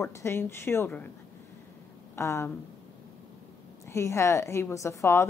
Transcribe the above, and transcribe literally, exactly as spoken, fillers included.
fourteen children. Um, he had he was a father.